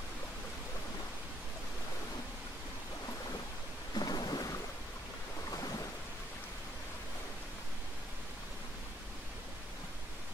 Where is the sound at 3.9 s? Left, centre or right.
Left.